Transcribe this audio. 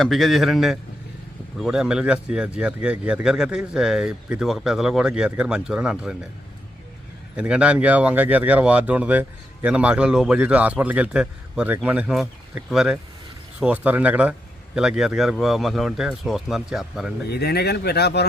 ఎంపీగా చేశారండి. ఇప్పుడు కూడా ఎమ్మెల్యే చేస్తే గీత గారికి అయితే ప్రతి ఒక్క ప్రజలు కూడా గీత గారు మంచివారని అంటారండి. ఎందుకంటే ఆయనకి వంగ గీత గారు వార్డు ఉండదు. ఏదైనా మాకు లో బడ్జెట్ హాస్పిటల్కి వెళ్తే ఒక రికమెండేషన్ రిక్వరే చూస్తారండి. అక్కడ ఇలా గీత గారి మనలో ఉంటే చూస్తున్నారు, చేస్తున్నారండి. ఏదైనా కానీ పిఠాపురం.